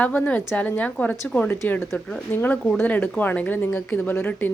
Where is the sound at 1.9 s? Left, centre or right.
Centre.